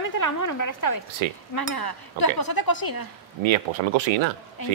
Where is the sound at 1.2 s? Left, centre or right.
Right.